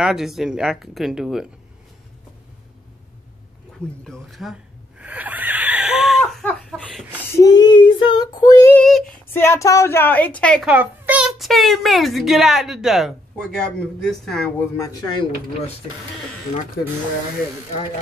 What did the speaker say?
I just didn't, I couldn't do it. Queen daughter. She's a queen. See, I told y'all it take her 15 minutes to get out the door. What got me this time was my chain was rusty and I couldn't wear. I had.